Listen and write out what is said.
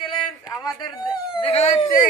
আমাদের দেখা যাচ্ছে।